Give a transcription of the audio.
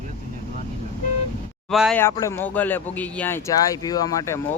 ભાઈ, આપણે મોગલે પૂગી ગયા ચાય પીવા માટે.